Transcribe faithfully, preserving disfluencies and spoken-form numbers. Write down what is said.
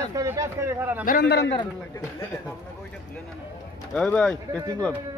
দাঁড়ান দাঁড়ান দাঁড়ান। এই ভাই কেসিং লন।